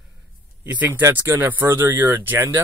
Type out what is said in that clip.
You think that's going to further your agenda?